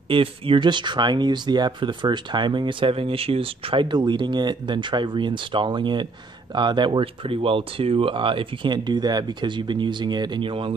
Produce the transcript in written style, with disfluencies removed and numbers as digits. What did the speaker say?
If you're just trying to use the app for the first time and it's having issues, try deleting it, then try reinstalling it. That works pretty well too. If you can't do that because you've been using it and you don't want to